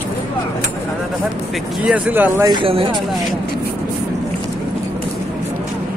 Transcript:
কি আছিল আল্লাহ জানে।